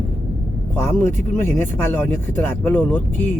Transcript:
ขวามือที่เพื่อนๆเห็นในสะพานลอยเนี่ยคือตลาดวโรรสที่